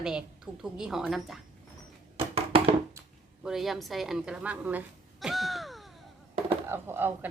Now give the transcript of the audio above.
แดกทุกๆยี่ห้อนำจ้ะ บ่ได้ยำใส่อันกะละมังนะ เอากระ